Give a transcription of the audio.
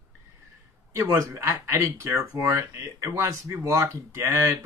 It wasn't. I didn't care for it. It wants to be Walking Dead,